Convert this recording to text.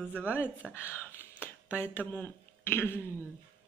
Называется. Поэтому.